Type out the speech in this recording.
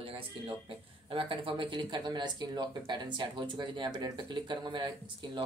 जाएगा screen lock पे। और मैं कंफर्म पे क्लिक करता हूँ, मेरा स्क्रीन लॉक पे पैटर्न सेट हो चुका है। यहाँ पे डन पे क्लिक करूँगा, मेरा स्क्रीन लॉक।